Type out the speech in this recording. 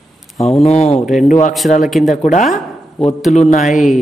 అవును, రెండు అక్షరాల కింద కూడా ఒత్తులు ఉన్నాయి.